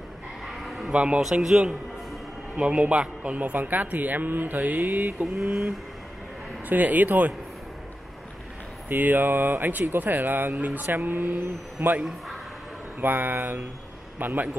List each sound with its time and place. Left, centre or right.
0.5 s sheep: centre
0.9 s speech: right
1.4 s mantra: centre
2.5 s speech: right
5.2 s mantra: centre
6.7 s speech: right
8.8 s speech: right
13.0 s speech: right